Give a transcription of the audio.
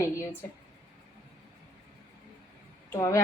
ગયું છે. તો હવે.